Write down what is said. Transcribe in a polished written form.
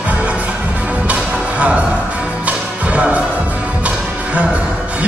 Ha, ha, ha.